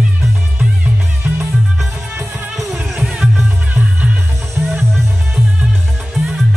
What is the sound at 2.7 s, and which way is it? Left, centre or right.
Music, centre.